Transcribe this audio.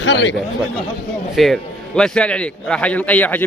الله يبارك، تبارك الله. سير الله يسهل عليك، راه حاجة نقية حاجة.